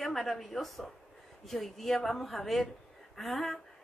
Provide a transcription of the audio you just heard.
Maravilloso. Y hoy día vamos a ver.